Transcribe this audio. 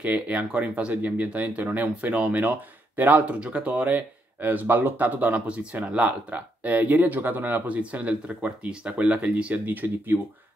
che è ancora in fase di ambientamento e non è un fenomeno, per altro giocatore sballottato da una posizione all'altra. Ieri ha giocato nella posizione del trequartista, quella che gli si addice di più.